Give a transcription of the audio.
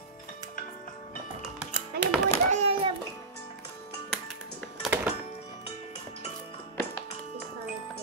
Anne burada.